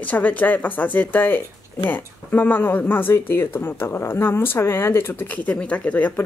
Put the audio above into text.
喋っちゃえばさ、絶対ね、ママのまずいって言うと思ったから、何も喋れないでちょっと聞いてみたけど、やっぱり。